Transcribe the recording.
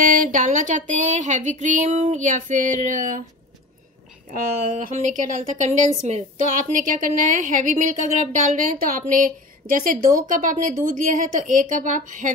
डालना चाहते हैं हैवी क्रीम या फिर हमने क्या डाला था कंडेंस मिल्क, तो आपने क्या करना है, हैवी मिल्क अगर आप डाल रहे हैं तो आपने जैसे 2 कप आपने दूध लिया है तो 1 कप आप